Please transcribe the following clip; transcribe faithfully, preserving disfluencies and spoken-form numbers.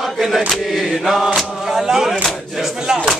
Nagina.